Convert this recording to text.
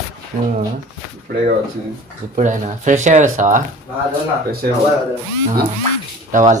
ఇప్పుడే కావచ్చు. ఇప్పుడైనా ఫ్రెష్ అయ్యి వస్తావా? ఫ్రెష్. టవాల్.